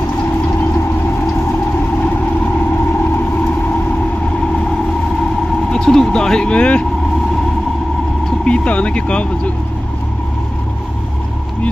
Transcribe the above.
A thu duh dah hih ve. Thupi tah na kikap chu. Mi